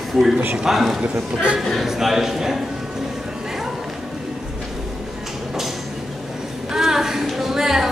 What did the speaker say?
Twój ukochany. Znajesz mnie? Ach, Romeo.